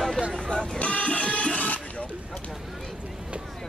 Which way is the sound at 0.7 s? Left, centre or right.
Left.